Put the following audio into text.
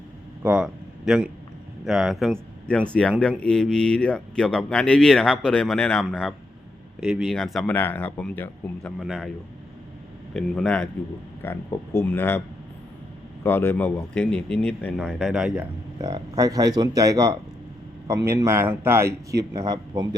ก็เรื่อง เครื่องเรื่องเสียงเรื่อง AV เรื่องเกี่ยวกับงาน AV นะครับ ก็เลยมาแนะนำนะครับ AV งานสัมมนานะครับ ผมจะคุมสัมมนาอยู่ เป็นหัวหน้าอยู่การควบคุมนะครับ ก็เลยมาบอกเทคนิคนิดๆหน่อยๆได้อย่างแต่ใครๆสนใจก็ คอมเมนต์มาทางใต้คลิปนะครับ ผมจะ